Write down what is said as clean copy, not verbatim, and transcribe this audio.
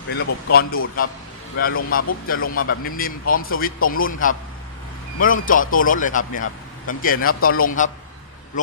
เป็นระบบกรดูดครับ เวลาลงมาปุ๊บจะลงมาแบบนิ่มๆ พร้อมสวิตช์ตรงรุ่นครับ ไม่ต้องเจาะตัวรถเลยครับเนี่ยครับ สังเกตนะครับตอนลงครับ